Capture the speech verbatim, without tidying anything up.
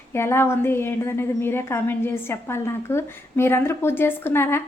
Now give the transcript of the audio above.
ఎలా ఉంది ఏంటిదనేది మీరే కామెంట్ చేసి చెప్పాలి నాకు. మీరందరూ పూజ చేసుకున్నారా?